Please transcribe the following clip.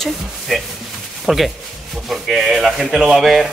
Sí. ¿Por qué? Pues porque la gente lo va a ver.